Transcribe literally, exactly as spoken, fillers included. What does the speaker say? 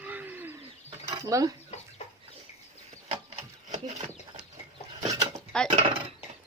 เบิ่ง ไอ้